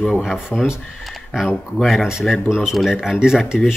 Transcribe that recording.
Where we have funds, and go ahead and select bonus wallet, and this activation.